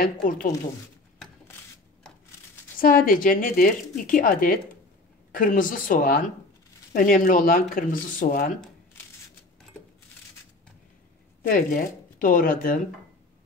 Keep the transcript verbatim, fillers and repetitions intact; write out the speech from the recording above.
Kurtuldum. Sadece nedir? iki adet kırmızı soğan. Önemli olan kırmızı soğan. Böyle doğradım.